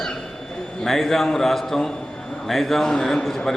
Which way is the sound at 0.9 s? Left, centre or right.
Centre.